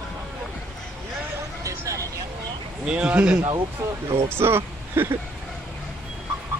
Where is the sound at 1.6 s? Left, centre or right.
Right.